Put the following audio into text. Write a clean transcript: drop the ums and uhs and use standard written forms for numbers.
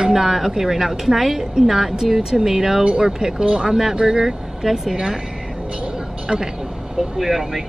Not okay right now. Can I not do tomato or pickle on that burger? Did I say that? Okay. Hopefully that'll make